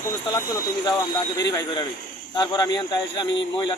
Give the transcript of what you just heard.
কোনো লাগতো না, তুমি যাও, আমরা আগে ভেরিফাই করে লই। তারপর আমি এনতা এসে আমি মহিলা।